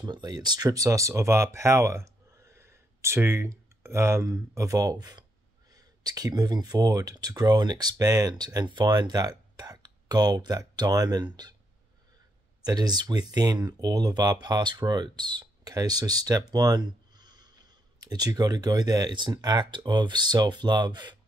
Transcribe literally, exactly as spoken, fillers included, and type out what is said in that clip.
It strips us of our power to um, evolve, to keep moving forward, to grow and expand and find that, that gold, that diamond that is within all of our past roads. Okay, so step one is you got to go there. It's an act of self-love.